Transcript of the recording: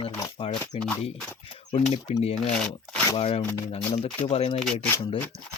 വാഴപ്പിണ്ടി, ഉണ്ണിപ്പിണ്ടി, അങ്ങനെ വാഴ ഉണ്ണി, അങ്ങനെ എന്തൊക്കെയോ പറയുന്നത് കേട്ടിട്ടുണ്ട്.